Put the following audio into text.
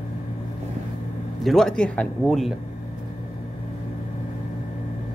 دلوقتي هنقول.